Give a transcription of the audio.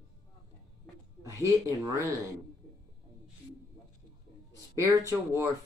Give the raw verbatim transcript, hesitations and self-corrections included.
A hit and run. Spiritual warfare.